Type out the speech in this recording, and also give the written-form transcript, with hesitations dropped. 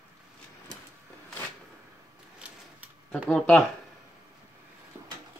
Se tuota.